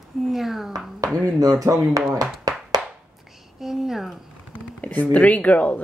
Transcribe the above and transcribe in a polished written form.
No. I mean, no. Tell me why. No. It's three girls.